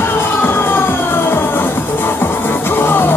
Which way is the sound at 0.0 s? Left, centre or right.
Left.